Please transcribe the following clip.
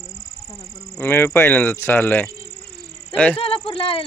मी पहिल्यांदाच चाललोय. तुम्ही सोलापूरला.